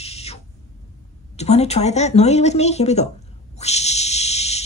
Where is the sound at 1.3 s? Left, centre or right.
Centre.